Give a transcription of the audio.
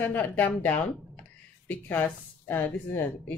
Are not dumbed down because this is